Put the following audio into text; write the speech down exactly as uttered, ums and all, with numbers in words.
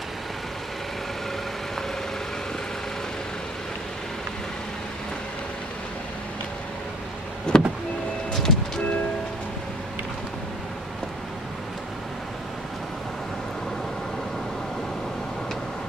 (no speech)